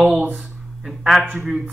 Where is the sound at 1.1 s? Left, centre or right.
Centre.